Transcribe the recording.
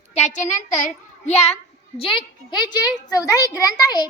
त्याच्यानंतर हे जे 14ही ग्रंथ आहेत.